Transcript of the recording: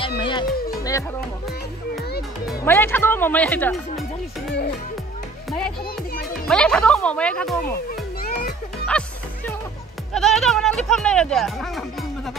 ꯃꯌꯥꯏ ꯃꯌꯥꯏ ꯊꯥꯗꯣꯛꯑꯝꯃꯣ, ꯃꯌꯥꯏ ꯊꯥꯗꯣꯛꯑꯝꯃꯣ, ꯃꯌꯥꯏꯗ ꯃꯌꯥꯏ ꯊꯥꯗꯣꯛꯑꯝꯃꯣ, ꯃꯌꯥꯏ ꯊꯥꯗꯣꯛꯑꯝꯃꯣ꯫ ꯑꯁ, ꯀꯗꯥꯏꯗ ꯅꯪꯗꯤ ꯐꯝ ꯂꯩꯔꯗꯤ?